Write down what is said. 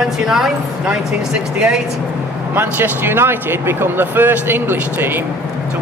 29th, 1968, Manchester United become the first English team to